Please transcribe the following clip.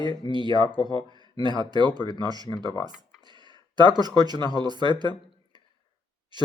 Ніякого негативу по відношенню до вас. Також хочу наголосити, що